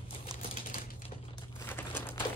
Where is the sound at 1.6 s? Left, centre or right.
Centre.